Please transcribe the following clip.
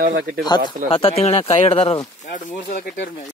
10 ತಿಂಗಳನ್ಯಾಗ ಕಾಯಿ ಹಿಡ್ದಾರ. 2-3 ಸಲ ಕಟ್ಟ್ಯಾರ.